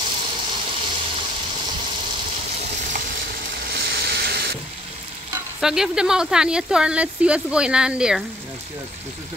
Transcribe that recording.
So give them out on your turn. Let's see what's going on there. Yes, yes. This is the